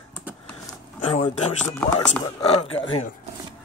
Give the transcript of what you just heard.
I don't want to damage the box, but oh god, hang on.